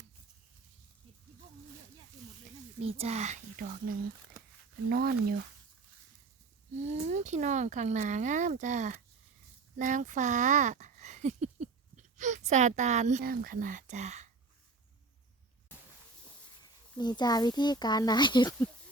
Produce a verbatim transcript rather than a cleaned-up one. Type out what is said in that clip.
นี่จ้าอีกดอกหนึ่ง มันนอนอยู่ อืมพี่น้องข้างหน้างามจ้า นางฟ้า ซาตานงามขนาดจ้า นี่จ้าวิธีการหาเห็ด